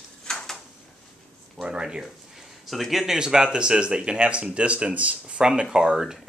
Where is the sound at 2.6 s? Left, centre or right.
Centre.